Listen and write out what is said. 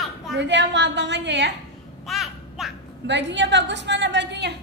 Dede sama abang aja ya. Bajunya bagus, mana bajunya?